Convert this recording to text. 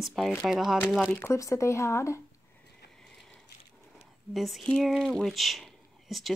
Inspired by the Hobby Lobby clips that they had. This here, which is just